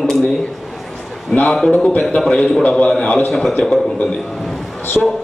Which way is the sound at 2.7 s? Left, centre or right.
Left.